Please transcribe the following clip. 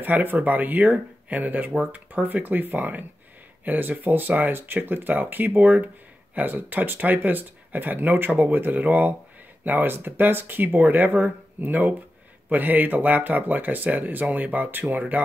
I've had it for about a year and it has worked perfectly fine. It has a full-size chiclet style keyboard. As a touch typist, I've had no trouble with it at all. Now, is it the best keyboard ever? Nope. But hey, the laptop, like I said, is only about $200.